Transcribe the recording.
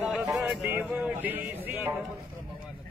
گاڈی وڈی زینہ۔